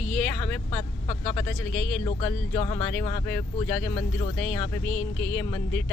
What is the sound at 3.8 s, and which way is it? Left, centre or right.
Speech, centre.